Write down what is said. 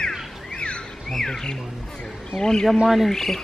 Вон я маленькую.